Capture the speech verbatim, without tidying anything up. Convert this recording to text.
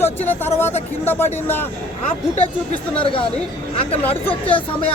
వచ్చిన తర్వాత కింద పడిన ఆ ఫుటేజ్ చూపిస్తున్నారు కానీ అక్కడ నడిచొచ్చే సమయం.